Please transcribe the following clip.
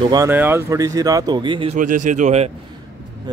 दुकान है। आज थोड़ी सी रात होगी, इस वजह से जो है।